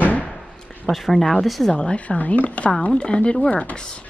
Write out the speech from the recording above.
But for now, this is all I found, and it works.